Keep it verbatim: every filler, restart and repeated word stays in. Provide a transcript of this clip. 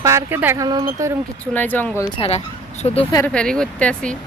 পার্কে দেখানোর মতো এরকম কিছু নাই জঙ্গল ছাড়া, শুধু ফেরফেরি করতে আসি।